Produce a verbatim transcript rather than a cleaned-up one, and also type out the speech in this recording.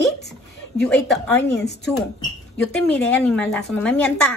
You ate the onions too. Yo te miré, animalazo, no me mientas.